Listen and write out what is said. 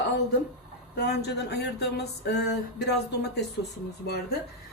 Aldım. Daha önceden ayırdığımız biraz domates sosumuz vardı.